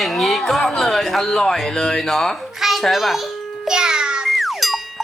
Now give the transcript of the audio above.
อย่างนี้ก็เลยอร่อยเลยเนาะใช่ป่ะ อยาก